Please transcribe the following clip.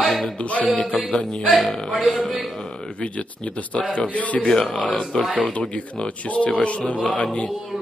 Души никогда не видят недостатков в себе, а только в других, но чистые вайшнавы, они